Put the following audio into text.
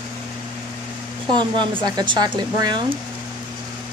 Plum rum is like a chocolate brown.